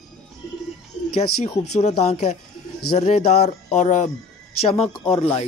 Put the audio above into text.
कैसी खूबसूरत आंख है, ज़र्रेदार और चमक और लाइट।